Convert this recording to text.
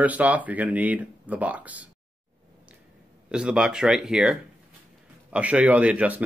First off, you're going to need the box. This is the box right here. I'll show you all the adjustments.